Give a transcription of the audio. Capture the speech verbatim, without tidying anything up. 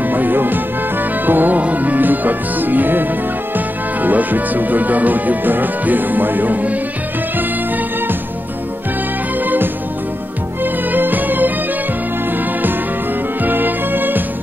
Моем. Помню, как снег ложится вдоль дороги в городке моем.